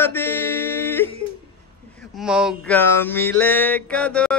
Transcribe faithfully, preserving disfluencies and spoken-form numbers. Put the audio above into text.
दी, मौका मिले कदो।